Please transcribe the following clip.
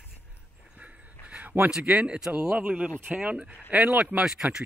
Once again, it's a lovely little town, and like most country